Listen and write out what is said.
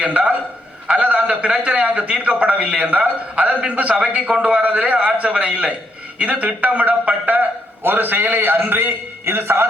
என்றால் அல்லது அந்த பிரச்சனை அங்கு தீர்க்கப்படவில்லை என்றால் அதன் பின்பு சபைக்கு கொண்டு வரதிலே ஆட்சேபனை இல்லை. இது திட்டமிடப்பட்ட ஒரு செயலை அன்றி இது.